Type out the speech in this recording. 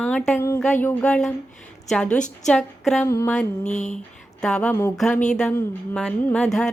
ആടങ്കയുഗളം ചതുശ്ചക്രം മന്യേ തവ മുഖമിദം Manmatha.